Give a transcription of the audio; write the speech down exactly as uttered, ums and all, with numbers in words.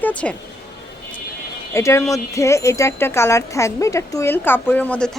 আছে? এটার মধ্যে এটা একটা কালার থাকবে, এটা টুয়েল কাপড়ের মধ্যে।